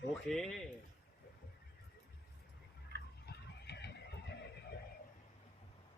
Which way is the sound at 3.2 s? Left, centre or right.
Left.